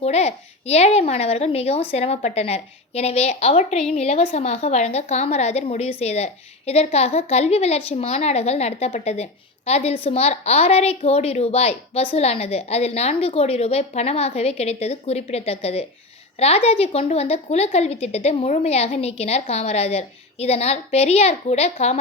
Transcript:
கூட ஏழை மாணவர்கள் மிகவும் சிரமப்பட்டனர். எனவே அவற்றையும் இலவசமாக வழங்க காமராஜர் முடிவு செய்தார். இதற்காக கல்வி வளர்ச்சி மாநாடுகள் நடத்தப்பட்டது. அதில் சுமார் 6.5 கோடி ரூபாய் வசூலானது. அதில் 4 கோடி ரூபாய் பணமாகவே கிடைத்தது குறிப்பிடத்தக்கது. ராஜாஜி கொண்டு வந்த குலக்கல்வி திட்டத்தை முழுமையாக நீக்கினார் காமராஜர். இதனால் பெரியார் கூட.